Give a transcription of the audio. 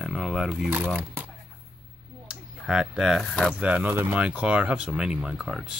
I know a lot of you had that, have that. Another mine card. I have so many mine cards.